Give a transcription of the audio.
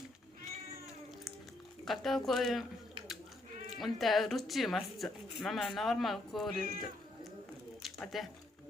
ಕಟ್ಟಲ್ ಕೋರಿ ಒಂತೆ ರುಚಿ ಮಸ್ತ್ ನಮ್ಮ ನಾರ್ಮಲ್ ಕೋರಿ ಮತ್ತೆ.